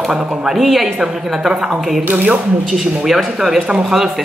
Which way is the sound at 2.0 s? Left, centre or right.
Right.